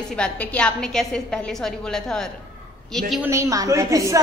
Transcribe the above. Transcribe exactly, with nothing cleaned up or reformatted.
इसी बात पे कि आपने कैसे पहले सॉरी बोला था और ये क्यों नहीं मान रहा था ये।